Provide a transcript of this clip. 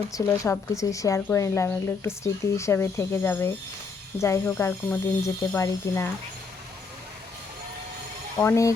হচ্ছিলো সব কিছুই শেয়ার করে নিলাম, এগুলো একটু স্মৃতি হিসাবে থেকে যাবে। যাই হোক, আর কোনো দিন যেতে পারি কি না। অনেক।